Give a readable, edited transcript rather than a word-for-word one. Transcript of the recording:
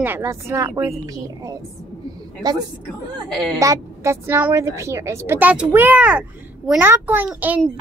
No, that's not where the pier is. It was good. That's not where the pier is. But that's where we're not going in.